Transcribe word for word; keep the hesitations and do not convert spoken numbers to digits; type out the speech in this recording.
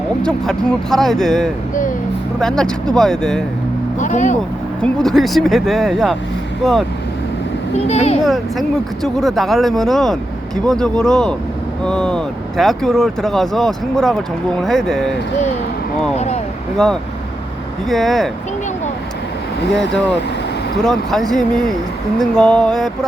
엄청 발품을 팔아야 돼. 네. 그리고 맨날 책도 봐야 돼. 그리고 알아요. 공부 공부도 열심히 해야 돼. 야, 그 근데 생물 생물 그쪽으로 나가려면은 기본적으로 어 대학교를 들어가서 생물학을 전공을 해야 돼. 네. 어. 알아요. 그러니까 이게 생명과학. 이게 저 그런 관심이 있는 거에.